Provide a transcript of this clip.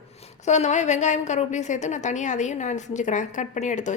So அந்த மாதிரி வெங்காயம் கருவேப்பிலையும் சேர்த்து நான் தனியாக அதையும் நான் செஞ்சுக்கிறேன், கட் பண்ணி எடுத்து.